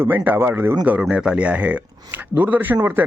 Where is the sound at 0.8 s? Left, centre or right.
Centre.